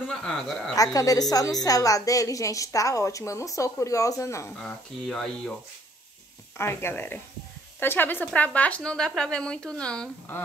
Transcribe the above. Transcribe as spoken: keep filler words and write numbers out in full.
Ah, agora A câmera só no celular dele, gente, tá ótima. Eu não sou curiosa, não. Aqui, aí, ó. Ai, galera. Tá de cabeça pra baixo, não dá pra ver muito, não. Ah.